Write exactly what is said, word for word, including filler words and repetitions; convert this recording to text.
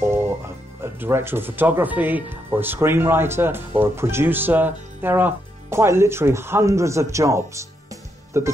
Or a, a director of photography, or a screenwriter, or a producer. There are quite literally hundreds of jobs that the